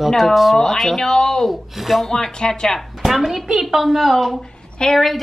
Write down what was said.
No, I know. You don't want ketchup. How many people know Harry